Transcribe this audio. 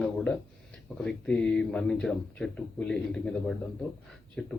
కూడా ఒక వ్యక్తి మరణించడం, చెట్టు కూలి ఇంటి మీద పడడంతో చెట్టు.